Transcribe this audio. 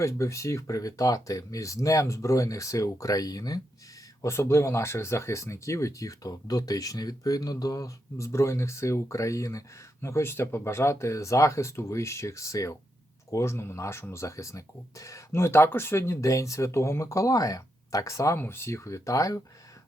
Би всіх привітати із Днем Збройних сил України, особливо наших захисників і ті, хто дотичний відповідно до Збройних сил України. Ну, хочеться побажати захисту вищих сил кожному нашому захиснику. Ну і також сьогодні День Святого Миколая. Так само всіх вітаю.